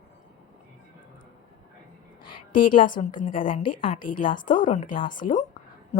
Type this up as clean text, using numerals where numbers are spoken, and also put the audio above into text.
Tea glass ఉంటుంది కదండి, ఆ టీ గ్లాస్తో 2 గ్లాసులు.